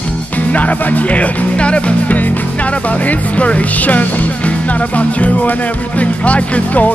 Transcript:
Not about you, not about me, not about inspiration, not about you and everything I could go.